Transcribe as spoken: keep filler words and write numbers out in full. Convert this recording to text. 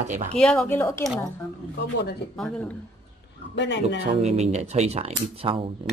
Chạy vào. Kia có cái lỗ kia mà. Có một là chị. Có cái lỗ. Bên này đục xong thì mình lại xây sải bịt sau.